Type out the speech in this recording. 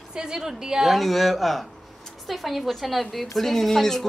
Siwezi rudia. Yaani wewe ah. Sitaifanya hivyo tena, babe. Siwezi Kwani ni nini fanya hivyo.